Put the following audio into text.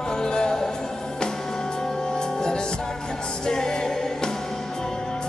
Love that is I can stand.